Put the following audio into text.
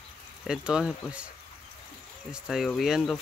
Entonces pues está lloviendo.